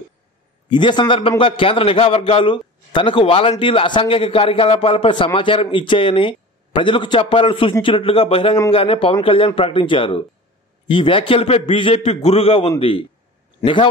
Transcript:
ఇదే సందర్భంగా కేంద్ర నిఘా వర్గాలు తనకు వాలంటీర్ల అసాంఘిక కార్యకలాపాలపై సమాచారం ఇచ్చాయని ప్రజలకు చెప్పాలని సూచించినట్లుగా బహిరంగంగానే పవన్ కళ్యాణ్ ప్రకటించారు. ఈ వ్యాఖ్యలపై బీజేపీ గుర్రుగా ఉంది. నిఘా